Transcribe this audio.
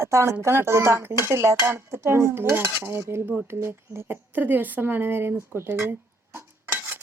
തണുക്കണം കേട്ടോ, തണുത്തിട്ടില്ല. തണുത്തിട്ടാണ് ബോട്ടിലാക്കാം. ഏതെങ്കിലും ബോട്ടിൽ എത്ര ദിവസം വേണ വരെ നിൽക്കൂട്ടത്.